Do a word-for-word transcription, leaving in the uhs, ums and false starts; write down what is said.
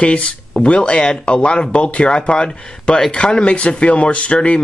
Case will add a lot of bulk to your iPod, but it kind of makes it feel more sturdy.